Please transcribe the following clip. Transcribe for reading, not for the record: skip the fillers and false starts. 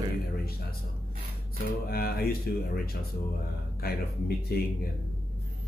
You arrange also. So I used to arrange also kind of meeting and.